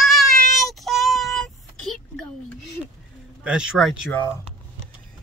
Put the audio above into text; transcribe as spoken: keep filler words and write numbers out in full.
Bye, kids. Keep going. That's right, y'all.